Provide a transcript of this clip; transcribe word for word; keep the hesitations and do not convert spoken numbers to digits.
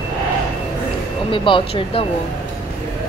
O, may voucher daw, oh.